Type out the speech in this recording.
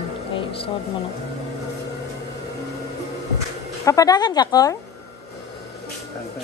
Kay sod man na. Kapadagan ka, Col?